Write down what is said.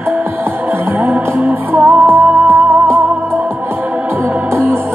Rien qu'une fois, tout.